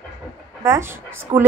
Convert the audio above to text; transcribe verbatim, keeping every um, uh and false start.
ব্যাস, স্কুলে।